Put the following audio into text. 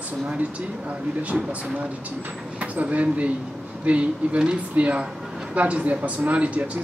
Personality, leadership personality. So then they even if they are, that is their personality, at least.